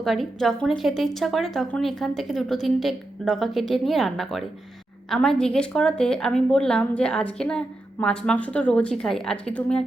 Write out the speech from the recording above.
যখনই খেতে ইচ্ছা করে তখনই এখান থেকে দুটো তিনটে ডগা কেটে নিয়ে রান্না করে। আমায় জিজ্ঞেস করাতে আমি বললাম যে আজকে না মাছ মাংস তো রোজই খাই, আজকে তুমি।